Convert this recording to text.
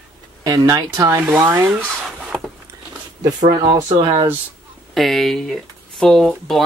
and nighttime blinds. The front also has a full blind.